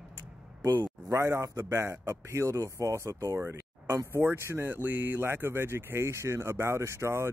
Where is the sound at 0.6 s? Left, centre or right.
Right.